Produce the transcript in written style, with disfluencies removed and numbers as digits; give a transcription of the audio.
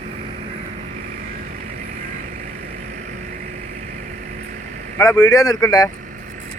നിങ്ങളെ വീഡിയോ നിൽക്കണ്ടേ?